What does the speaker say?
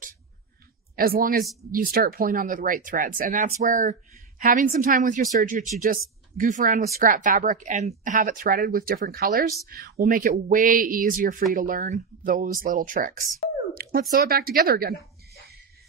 As long as you start pulling on the right threads. And that's where having some time with your serger to just goof around with scrap fabric and have it threaded with different colors will make it way easier for you to learn those little tricks. Let's sew it back together again.